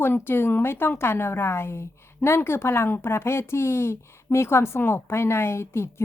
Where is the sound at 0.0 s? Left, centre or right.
Left.